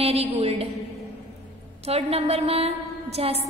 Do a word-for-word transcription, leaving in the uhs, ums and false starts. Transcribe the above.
Marigold. Third નંબરમાં. Jasmine.